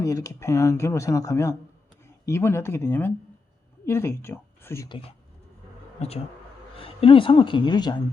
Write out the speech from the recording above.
이렇게 평행한 경우로 생각하면 2번이 어떻게 되냐면 이래 되겠죠. 수직되게. 맞죠? 이런 게 삼각형 이루지.